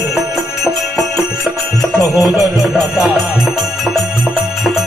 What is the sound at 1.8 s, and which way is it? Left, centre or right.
Music, left.